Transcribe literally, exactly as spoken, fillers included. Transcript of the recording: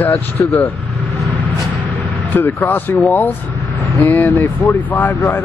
Attached to the to the crossing walls, and they forty-five right.